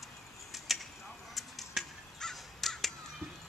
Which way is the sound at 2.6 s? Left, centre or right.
Centre.